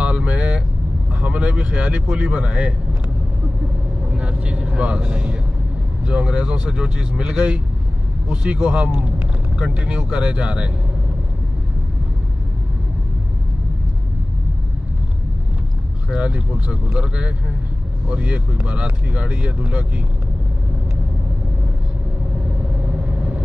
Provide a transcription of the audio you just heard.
साल में हमने भी ख्याली पुल ही बनाए। हर चीज़ बस। बनाई है। जो अंग्रेज़ों से जो चीज़ मिल गई उसी को हम कंटिन्यू करे जा रहे हैं। ख्याली पुल से गुजर गए हैं और ये कोई बारात की गाड़ी है दूल्हा की।